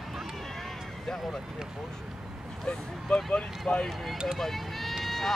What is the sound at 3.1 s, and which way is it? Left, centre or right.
Speech, left.